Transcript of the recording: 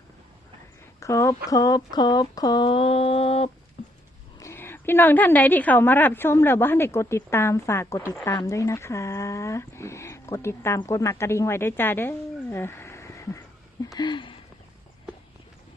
ครบ ครบ ครบ ครบ พี่น้องท่านใดที่เข้ามารับชมแล้วบ่ทันได้กดติดตาม ฝากกดติดตามด้วยนะคะ กดติดตาม กดหมากกระดิ่งไว้ด้วยจ้าเด้อ